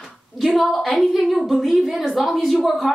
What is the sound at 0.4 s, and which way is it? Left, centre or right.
A woman's voice, centre.